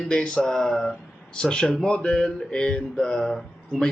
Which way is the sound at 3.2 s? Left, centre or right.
Centre.